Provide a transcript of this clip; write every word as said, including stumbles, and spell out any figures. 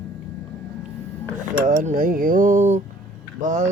Sana yung.